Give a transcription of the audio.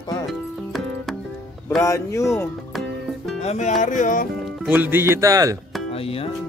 Pa. Brand new. Ay, may-ari oh. Full digital. Ayan.